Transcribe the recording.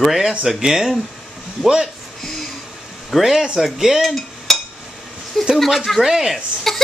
Grass again? What? Grass again? Too much grass.